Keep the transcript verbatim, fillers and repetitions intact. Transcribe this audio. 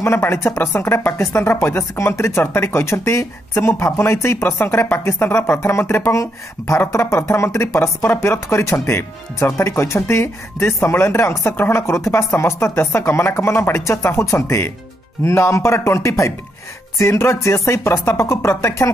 ବାଣିଜ୍ୟ ପ୍ରସଙ୍ଗରେ ପାକିସ୍ତାନର ବୈଦେଶିକ ମନ୍ତ୍ରୀ ଜର୍ଦାରୀ କହିଛନ୍ତି ଯେ ମୁଁ ଭାବୁନାହିଁ ଯେ ଏହି ପ୍ରସଙ୍ଗରେ ପାକିସ୍ତାନର ପ୍ରଧାନମନ୍ତ୍ରୀ ଏବଂ ଭାରତର ପ୍ରଧାନମନ୍ତ୍ରୀ ପରସ୍ପର ବିରୋଧ କରିଛନ୍ତି। ଜର୍ଦାରୀ କହିଛନ୍ତି ଯେ ସମ୍ମିଳନୀରେ ଅଂଶଗ୍ରହଣ କରୁଥିବା ସମସ୍ତ ଦେଶ ଗମନାଗମନ ବାଣିଜ୍ୟ ଚାହୁଁଛନ୍ତି। Number twenty five, ଚୀନର ଜିଏସ୍ଆଇ ପ୍ରସ୍ତାବକୁ ପ୍ରତ୍ୟାଖ୍ୟାନ।